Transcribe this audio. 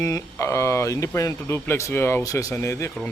Independent duplex houses అనేది ఇక్కడ.